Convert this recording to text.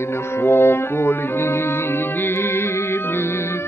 Focul inimii.